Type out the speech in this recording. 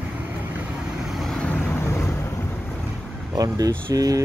Kondisi